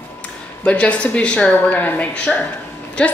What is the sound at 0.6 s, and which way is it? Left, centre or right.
Speech, left.